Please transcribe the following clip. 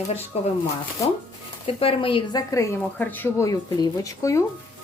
Вершковим маслом. Тепер ми їх закриємо харчовою плівочкою.